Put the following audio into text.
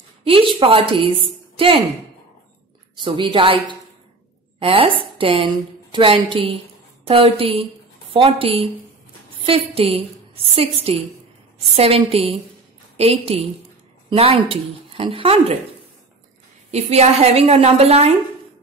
Each part is 10. So we write as 10, 20, 30, 40, 50, 60, 70, 80, 90 and 100. If we are having a number line,